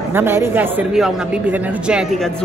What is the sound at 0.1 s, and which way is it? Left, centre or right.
A man's voice, centre.